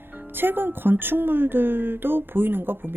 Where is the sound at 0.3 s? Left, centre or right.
Right.